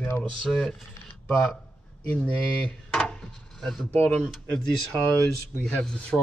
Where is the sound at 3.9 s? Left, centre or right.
Left.